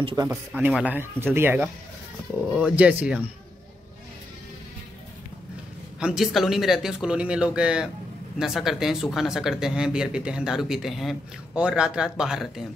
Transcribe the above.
चुका है, बस आने वाला है, जल्दी आएगा। ओ, जय श्री राम। हम जिस कॉलोनी में रहते हैं उस कॉलोनी में लोग नशा करते हैं, सूखा नशा करते हैं, बियर पीते हैं, दारू पीते हैं और रात रात बाहर रहते हैं।